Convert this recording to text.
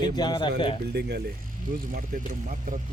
Building ಅಲ್ಲಿ use ಮಾಡ್ತಿದ್ರೆ ಮಾತ್ರ.